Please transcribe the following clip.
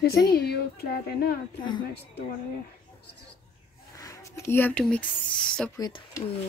यो छ नि, यो फ्ल्याट होइन, फ्ल्याटमा यस्तो गरेर। You have to mix up with.